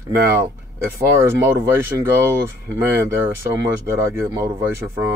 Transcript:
Now, as far as motivation goes, man, there is so much that I get motivation from.